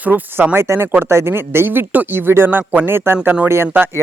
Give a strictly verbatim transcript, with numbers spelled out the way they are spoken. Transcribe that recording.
Proof ಸಮೇತನೇ ಕೊಡ್ತಾ ಇದ್ದೀನಿ. ದಯವಿಟ್ಟು ಈ ವಿಡಿಯೋನ ಕೊನೆ ತನಕ ನೋಡಿ ಅಂತ.